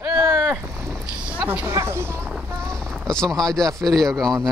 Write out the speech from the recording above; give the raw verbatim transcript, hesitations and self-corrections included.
That's some high def video going there.